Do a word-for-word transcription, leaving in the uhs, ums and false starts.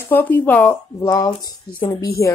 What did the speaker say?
Puppy Vlog Vlogs is gonna be here.